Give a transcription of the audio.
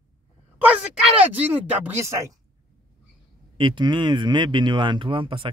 'Cause courage inidabwisa. It means maybe ni bantu bampasa.